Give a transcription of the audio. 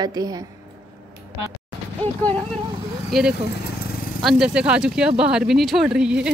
आते हैं। एक और ये देखो अंदर से खा चुकी है, बाहर भी नहीं छोड़ रही है।